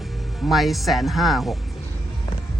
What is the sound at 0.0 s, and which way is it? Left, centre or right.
Speech, centre.